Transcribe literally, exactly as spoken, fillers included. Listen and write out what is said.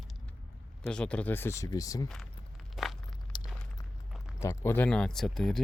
Peugeot три тисячі вісім. Так, одинадцятий рік.